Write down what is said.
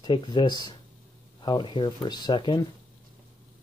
Take this out here for a second.